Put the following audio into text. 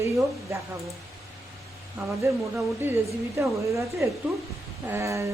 এই হোক দেখাবো। আমাদের মোটামুটি রেসিপিটা হয়ে গেছে। একটু।